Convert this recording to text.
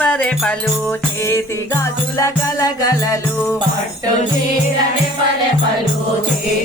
రెపలు చేతి గాజుల గలగలలు. పట్టు చీర రెపరెపలు.